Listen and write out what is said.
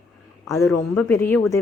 அது ரொம்ப பெரிய உதவி.